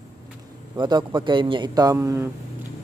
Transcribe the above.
Lepas tu aku pakai minyak hitam.